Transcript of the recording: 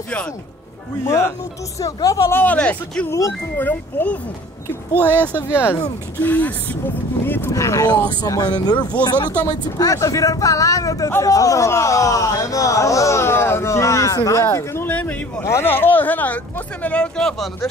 Viado. Mano do céu, grava lá, Alex. Nossa, que louco, mano. É um polvo. Que porra é essa, viado? Mano, que que é isso? Que polvo bonito, mano. Nossa, mano, é nervoso. Olha o tamanho desse peixe. Ah, tô virando pra lá, meu Deus do céu. Ah, não, não, que isso, viado? Fica no leme aí, mano. Ah, não. Ô, Renan, você é melhor gravando. Deixa.